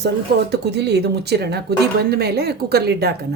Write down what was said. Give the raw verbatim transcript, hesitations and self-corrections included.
ಸ್ವಲ್ಪ ಹೊತ್ತು ಕುದಿಲಿ, ಇದು ಮುಚ್ಚಿರೋಣ. ಕುದಿ ಬಂದ ಮೇಲೆ ಕುಕ್ಕರ್ ಲಿಡ್ ಹಾಕೋಣ.